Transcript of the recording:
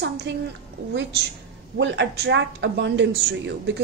Something which will attract abundance to you, because